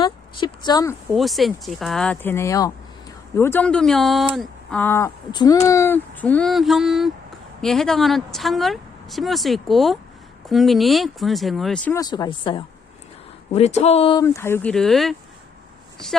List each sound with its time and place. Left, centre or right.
0.0 s a woman's voice: centre
1.1 s speech: centre
11.9 s speech: centre